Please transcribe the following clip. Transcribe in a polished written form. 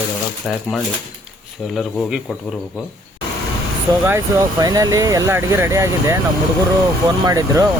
ಇದ್ರೊಳಗೆ ಪ್ಯಾಕ್ ಮಾಡಿ ಸೊ ಎಲ್ಲರಿಗೂ ಹೋಗಿ ಕೊಟ್ಟು ಬರ್ಬೇಕು. ಸೊ ಗಾಯ್ಸ್, ಇವಾಗ ಫೈನಲಿ ಎಲ್ಲ ಅಡುಗೆ ರೆಡಿ ಆಗಿದೆ. ನಮ್ಮ ಹುಡುಗರು ಫೋನ್ ಮಾಡಿದ್ರು.